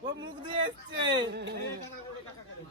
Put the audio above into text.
ও মুখ দিয়ে এসছে।